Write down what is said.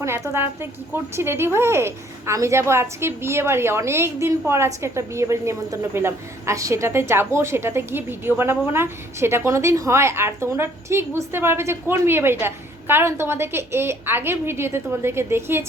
এখন এত তাড়াতাড়ি কী করছি রেডি হয়ে? আমি যাব আজকে বিয়ে বাড়ি। অনেক দিন পর আজকে একটা বিয়ে বাড়ি নেমন্তন্ন পেলাম, আর সেটাতে যাব, সেটাতে গিয়ে ভিডিও বানাবো না সেটা কোনো দিন হয়? আর তোমরা ঠিক বুঝতে পারবে যে কোন বিয়ে বাড়িটা, কারণ তোমাদেরকে এই আগের ভিডিওতে তোমাদেরকে দেখিয়েছি।